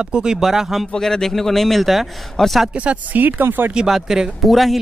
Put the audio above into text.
आपको कोई बड़ा हम्प वगैरह देखने को नहीं मिलता है। और साथ के साथ सीट कंफर्ट की बात करें, पूरा ही।